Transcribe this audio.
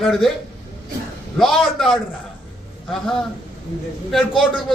మాట్లాడితే law and order. ఆహా, నేను కోర్టుకు.